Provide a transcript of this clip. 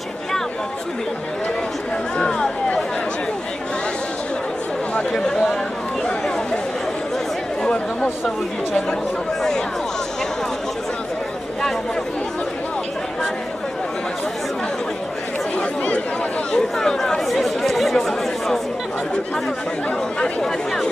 Subito. Ma che bello! Guarda, mo stavo dicendo.